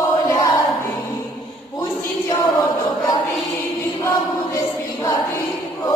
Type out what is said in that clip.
Коляди, пустіть його до хати, він вам буде співати.